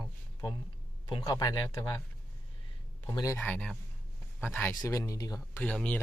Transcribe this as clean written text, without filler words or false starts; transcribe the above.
ผมเข้าไปแล้วแต่ว่า ผมไม่ได้ถ่ายนะครับ มาถ่ายเซเว่นนี้ดีกว่าเผื่อมีอะไร